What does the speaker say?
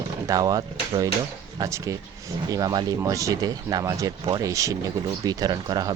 দাওয়াত রইল। আজকে ইমাম আলী মসজিদে নামাজের পর এই সিন্নিগুলো বিতরণ করা হবে।